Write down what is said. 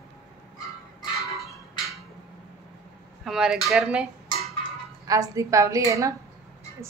हमारे घर में आज दीपावली है ना।